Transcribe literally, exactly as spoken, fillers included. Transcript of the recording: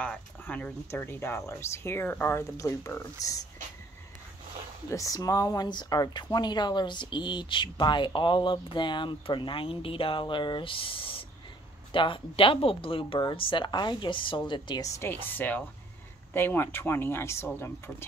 one hundred thirty dollars. Here are the bluebirds. The small ones are twenty dollars each. Buy all of them for ninety dollars. The double bluebirds that I just sold at the estate sale, they want twenty. I sold them for ten.